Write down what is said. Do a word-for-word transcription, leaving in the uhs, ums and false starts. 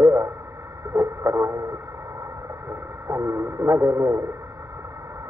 ວ່າ ຂໍນ້ອຍ ອັນມາດຽວນີ້.